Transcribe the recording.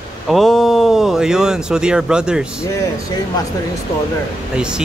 Oh, ayun. So they are brothers. Yes, siya yung master installer. I see.